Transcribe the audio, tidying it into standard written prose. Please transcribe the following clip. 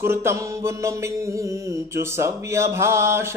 కృతంబును మించు సవ్య భాష.